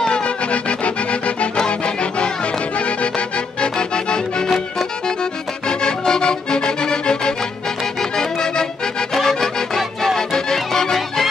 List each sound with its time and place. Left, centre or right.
0.0 s music: left
5.7 s music: centre
8.0 s accordion: centre
9.1 s music: centre